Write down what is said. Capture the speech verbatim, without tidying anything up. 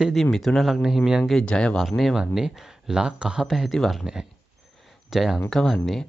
මිථුන ලග්න හිමියන්ගේ ජය වර්ණය වන්නේ ලා කහ පැහැති වර්ණයයි. ජය අංක වන්නේ.